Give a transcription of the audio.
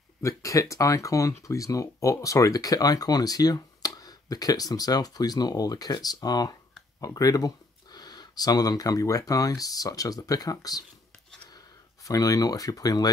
The kit icon, please note, oh, sorry, the kit icon is here. The kits themselves, please note all the kits are upgradeable. Some of them can be weaponized, such as the pickaxe. Finally, note if you're playing